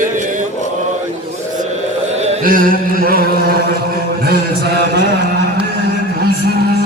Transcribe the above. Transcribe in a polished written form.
Yok ne zamanın.